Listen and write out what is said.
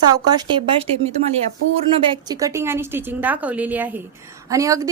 सावकाश step by step मी तुम्हाला या पूर्ण बॅगची कटिंग आणि स्टिचिंग दाखवलेली आहे आणि अगदी.